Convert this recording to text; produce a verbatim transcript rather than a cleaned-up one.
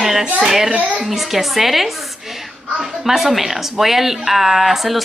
A hacer mis quehaceres, más o menos. Voy a, a hacer los